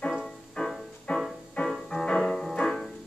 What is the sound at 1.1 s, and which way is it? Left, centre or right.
Music, left.